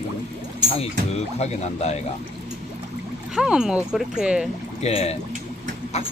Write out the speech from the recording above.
향이 그윽하게 난다, 얘가. 향은 뭐 그렇게. 이게.